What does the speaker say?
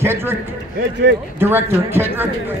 Kedrick. Director Kedrick.